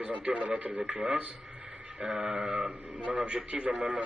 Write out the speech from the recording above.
Présenter mes lettres de créance. Mon objectif dans mon